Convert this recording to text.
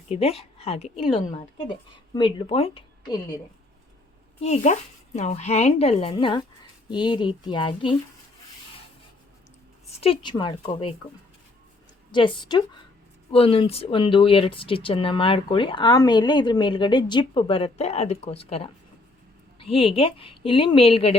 ಇದೆ, ಹಾಗೆ ಇಲ್ಲೊಂದು ಮಾರ್ಕ್ ಇದೆ, ಮಿಡ್ಲ್ ಪಾಯಿಂಟ್ ಇಲ್ಲಿದೆ. ಈಗ ನಾವು ಹ್ಯಾಂಡಲನ್ನು ಈ ರೀತಿಯಾಗಿ ಸ್ಟಿಚ್ ಮಾಡ್ಕೋಬೇಕು. ಜಸ್ಟು ಒಂದೊಂದು ಒಂದು ಎರಡು ಸ್ಟಿಚ್ಚನ್ನು ಮಾಡ್ಕೊಳ್ಳಿ. ಆಮೇಲೆ ಇದ್ರ ಮೇಲ್ಗಡೆ ಜಿಪ್ ಬರುತ್ತೆ, ಅದಕ್ಕೋಸ್ಕರ ಹೀಗೆ ಇಲ್ಲಿ ಮೇಲ್ಗಡೆ.